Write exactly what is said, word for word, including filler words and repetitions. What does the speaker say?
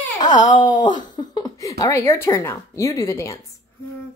Oh. All right, your turn now. You do the dance.